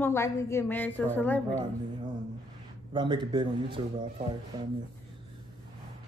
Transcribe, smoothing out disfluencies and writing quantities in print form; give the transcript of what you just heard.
Most likely get married to a celebrity. Probably me. I don't know. If I make it big on YouTube, I'll probably find me.